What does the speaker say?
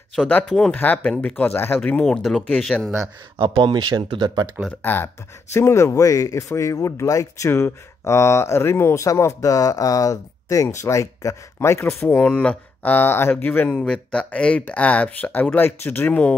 So that won't happen because I have removed the location permission to that particular app. Similar way, if we would like to remove some of the things like microphone, I have given with 8 apps. I would like to remove.